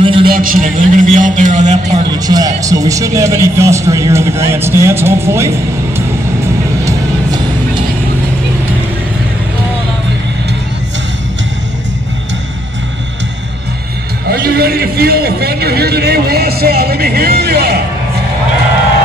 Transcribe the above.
Introduction, and they're going to be out there on that part of the track. So we shouldn't have any dust right here in the grandstands, hopefully. Are you ready to feel the thunder here today, Wausau? Let me hear ya.